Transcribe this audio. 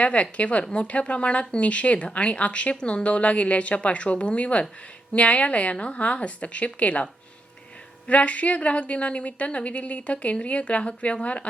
व्याख्येवर मोठ्या प्रमाणात निषेध आणि आक्षेप नोंदवला गेल्याच्या पार्श्वभूमीवर न्यायालयानं हा हस्तक्षेप केला. राष्ट्रीय ग्राहक दिनानिमित्त नवी दिल्ली इथं केंद्रीय ग्राहक व्यवहार.